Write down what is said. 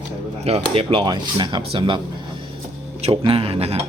ก็เรียบร้อยนะครับสำหรับ โช้คหน้านะฮะ